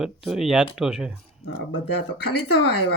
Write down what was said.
તો યાદ તો છે. આ બધા તો ખાલી થવા આવ્યા.